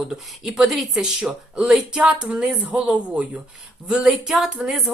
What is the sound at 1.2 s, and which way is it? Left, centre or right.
Speech, centre.